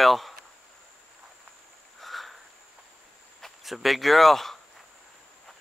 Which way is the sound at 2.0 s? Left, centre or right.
Centre.